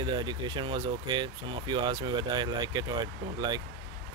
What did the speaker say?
The education was okay. Some of you asked me whether I like it or I don't like.